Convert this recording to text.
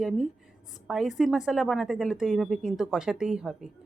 আমি। স্পাইসি মশলা বানাতে গেলে তো এইভাবে কিন্তু কষাতেই হবে।